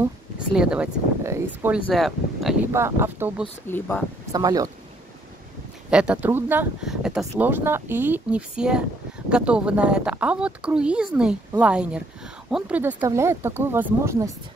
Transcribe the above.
Следовать, используя либо автобус, либо самолет. Это трудно, это сложно, и не все готовы на это. А вот круизный лайнер, он предоставляет такую возможность.